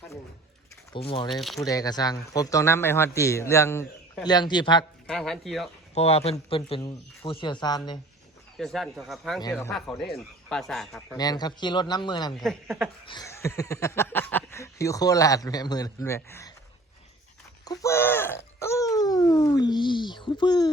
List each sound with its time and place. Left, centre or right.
0.9 s speech: centre
1.3 s speech: centre
1.5 s speech: centre
5.0 s speech: centre
5.9 s speech: left
8.5 s speech: centre
9.4 s speech: centre
11.2 s speech: centre
12.4 s speech: centre
13.1 s speech: centre
17.7 s speech: centre